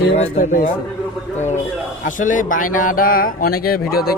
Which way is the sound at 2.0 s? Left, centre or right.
Left.